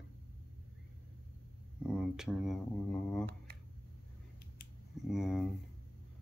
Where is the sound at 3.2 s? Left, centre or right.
Right.